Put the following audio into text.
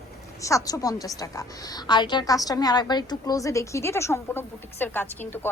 750 টাকা। আর এটার কাজটা আমি আরেকবার একটু ক্লোজে দেখিয়ে দিই। এটা সম্পূর্ণ বুটিক্সের কাজ কিন্তু।